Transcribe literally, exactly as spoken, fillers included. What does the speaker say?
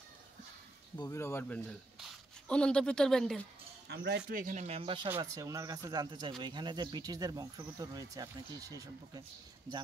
Bobby Robert Bandel. অনন্ত পিতর ব্যান্ডেল। আমরা একটু এখানে মেম্বার সাহেব আছে, ওনার কাছে জানতে চাইবো এখানে যে ব্রিটিশদের বংশগত রয়েছে, আপনি কি সেই সম্পর্কে জানেন?